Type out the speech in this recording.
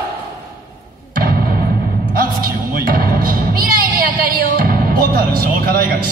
熱き思いを抱き、未来に明かりを。小樽商科大学。